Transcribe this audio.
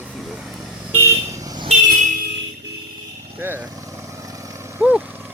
Yeah. Woo.